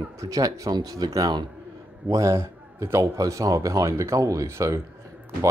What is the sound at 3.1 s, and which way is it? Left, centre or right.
Speech, right.